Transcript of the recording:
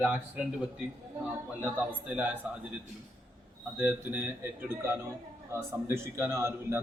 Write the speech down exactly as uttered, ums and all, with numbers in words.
Accident പറ്റി ആ, വല്ലാത്ത അവസ്ഥയിലായ സാഹചര്യത്തിലും അദ്ദേഹത്തിനെ ഏറ്റെടുക്കാനോ ആ, സംരക്ഷിക്കാനോ ആരുമില്ലാത്ത.